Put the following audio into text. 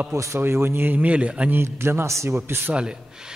Апостолы его не имели, они для нас его писали.